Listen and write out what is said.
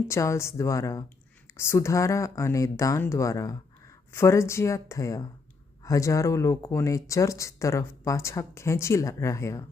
Charles દ્વારા સુધારા અને દાન દ્વારા ફરજિયાત થયા, હજારો લોકોને ચર્ચ તરફ પાછા ખેંચી રહ્યા.